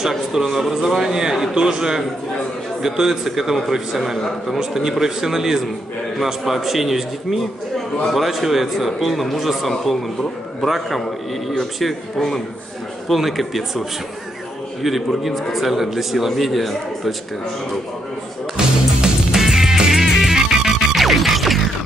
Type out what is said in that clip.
Шаг в сторону образования и тоже готовиться к этому профессионально, потому что непрофессионализм наш по общению с детьми оборачивается полным ужасом, полным браком и вообще полный капец, в общем. Юрий Пургин специально для silamedia.ru.